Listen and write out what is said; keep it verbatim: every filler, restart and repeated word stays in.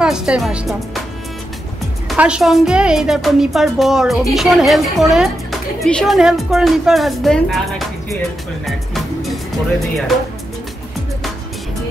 First time আসলাম। আর সঙ্গে এই দেখো নিপার বর, ও ভীষণ হেল্প করে, ভীষণ হেল্প করে নিপার হাজবেন্ড। না না, কিছু হেল্প করি না, করে দিই আর।